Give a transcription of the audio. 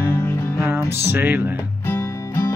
I'm sailing.